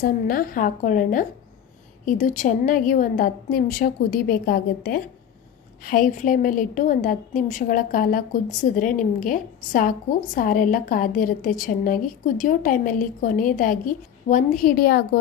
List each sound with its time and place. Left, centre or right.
0.0 s a woman's voice: left